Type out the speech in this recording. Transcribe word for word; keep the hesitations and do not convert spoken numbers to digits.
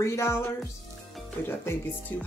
dollars, which I think is too